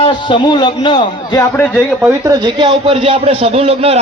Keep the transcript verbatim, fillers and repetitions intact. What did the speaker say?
સમૂહ લગ્ન જે આપણે જે પવિત્ર જગ્યા ઉપર જે આપણે સમૂહ લગ્ન.